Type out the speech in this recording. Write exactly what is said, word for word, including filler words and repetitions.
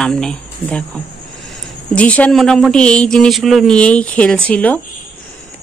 সামনে দেখো জিশান মোটামুটি এই জিনিসগুলো নিয়েই খেলছিল।